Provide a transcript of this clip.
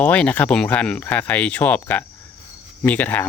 นะครับผมท่านถ้าใครชอบกะ มีกระถาง